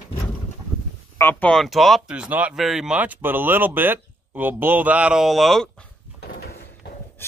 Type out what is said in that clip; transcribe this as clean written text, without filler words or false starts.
Up on top, there's not very much, but a little bit. We'll blow that all out.